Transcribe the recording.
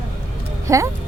হ্যাঁ।